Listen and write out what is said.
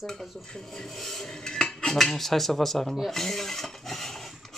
Selber so filtern. Man muss heißer Wasser reinmachen. Ja, genau.